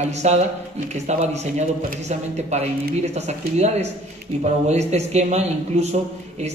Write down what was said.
Y que estaba diseñado precisamente para inhibir estas actividades, y para este esquema incluso.